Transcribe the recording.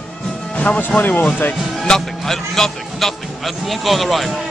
How much money will it take? Nothing. Nothing. Nothing. I won't go on the ride.